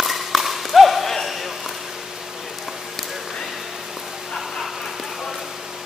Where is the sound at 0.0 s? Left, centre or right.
Centre.